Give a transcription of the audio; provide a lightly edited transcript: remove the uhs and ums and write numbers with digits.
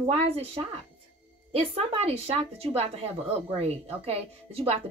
Why is it shocked? Is somebody shocked that you about to have an upgrade, okay? That you about to